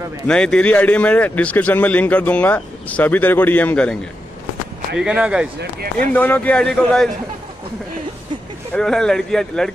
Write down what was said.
नहीं, तेरी आईडी मैं डिस्क्रिप्शन में लिंक कर दूंगा, सभी तेरे को डीएम करेंगे, ठीक है ना गाइस। इन दोनों की आईडी को गाइस, अरे बोला लड़की।